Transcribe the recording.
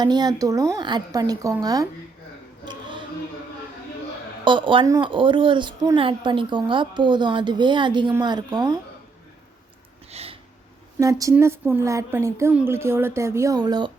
தனியாத்தூளும் add பண்ணிக்கோங்க. ஒரு ஒரு ஸ்பூன் ஆட் பண்ணிக்கோங்க, போதும். அதுவே அதிகமாக இருக்கும். நான் சின்ன ஸ்பூனில் ஆட் பண்ணியிருக்கேன். உங்களுக்கு எவ்வளோ தேவையோ அவ்வளோ.